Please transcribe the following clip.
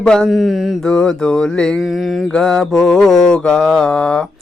ಬಂದುದು ಲಿಂಗ ಭೋಗ.